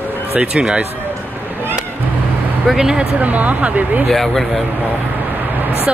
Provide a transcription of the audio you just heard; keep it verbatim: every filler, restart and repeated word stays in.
Stay tuned, guys. We're gonna head to the mall, huh, baby? Yeah, we're gonna head to the mall. So.